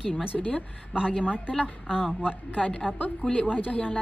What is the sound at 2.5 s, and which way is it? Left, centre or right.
A woman's voice, left.